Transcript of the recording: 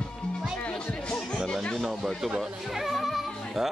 Nalandi na bato ba.